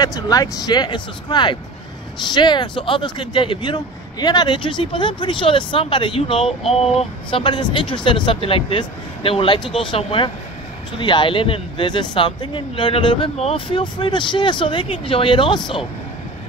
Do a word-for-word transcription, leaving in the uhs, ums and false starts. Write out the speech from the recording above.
To like, share, and subscribe. Share so others can get. If you don't, you're not interested, but I'm pretty sure there's somebody you know or somebody that's interested in something like this that would like to go somewhere to the island and visit something and learn a little bit more. Feel free to share so they can enjoy it also.